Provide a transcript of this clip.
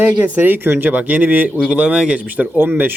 HGS ilk önce bak yeni bir uygulamaya geçmişler. 15